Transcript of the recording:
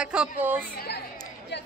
Couples.